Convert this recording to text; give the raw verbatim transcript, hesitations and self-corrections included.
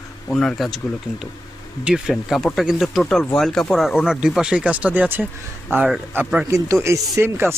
ওনার কাজগুলো কিন্তু ডিফারেন্ট। কাপড়টা কিন্তু টোটাল ভয়েল কাপড়, আর ওনার দুই পাশেই কাজটা দেওয়া আছে। আর আপনার কিন্তু এই সেম কাজ।